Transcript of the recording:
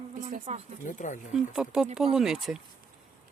Воно не пахне. Нейтральна. По полуниці.